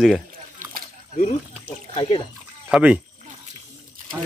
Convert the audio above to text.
খাবি?